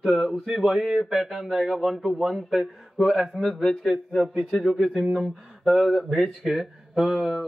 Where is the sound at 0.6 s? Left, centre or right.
Centre.